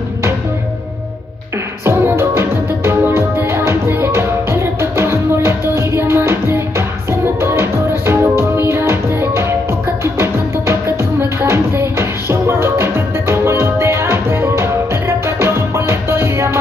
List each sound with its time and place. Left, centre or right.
1.9 s music: right